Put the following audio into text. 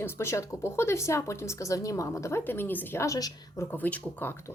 Спочатку походився, а потім сказав: "Ні, мамо, давай ти мені зв'яжеш рукавичку кактус".